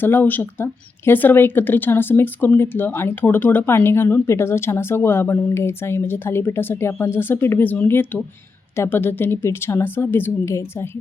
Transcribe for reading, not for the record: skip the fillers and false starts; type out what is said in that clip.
लावू शकता. हे सर्व एकत्रित छान असं मिक्स करून घेतलं आणि थोडं थोडं पाणी घालून पिठाचा छान असा गोळा बनवून घ्यायचा आहे. म्हणजे थालीपीठासाठी आपण जसं पीठ भिजवून घेतो त्या पद्धतीने पीठ छान असं भिजवून घ्यायचं आहे.